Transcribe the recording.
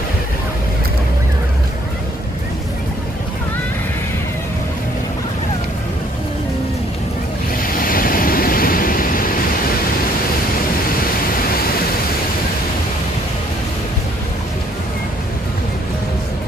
(no speech)